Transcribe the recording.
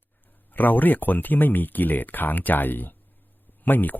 เราเรียกคนที่ไม่มีกิเลสค้างใจ ไม่มี